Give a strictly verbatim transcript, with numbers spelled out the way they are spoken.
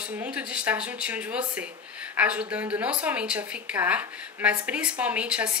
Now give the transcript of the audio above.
Muito de estar juntinho de você, ajudando não somente a ficar, mas principalmente a se